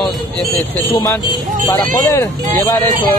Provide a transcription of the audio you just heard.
Se suman para poder llevar eso.